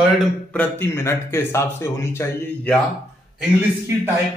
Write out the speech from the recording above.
Word प्रति minute के हिसाब से होनी चाहिए, या इंग्लिश की टाइपिंग।